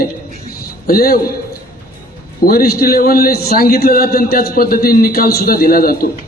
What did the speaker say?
म्हणजे वरिष्ठ लेवलले सांगितलं जातं आणि त्याच पद्धतीने निकाल सुद्धा दिला जातो.